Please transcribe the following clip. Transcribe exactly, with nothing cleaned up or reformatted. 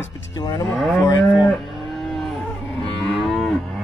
This particular animal, four eight four.